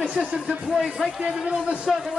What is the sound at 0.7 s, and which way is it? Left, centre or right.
Speech, centre.